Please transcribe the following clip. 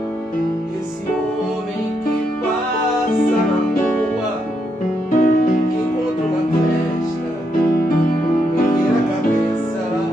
Esse homem que passa na rua, que encontro na festa, me vira a cabeça.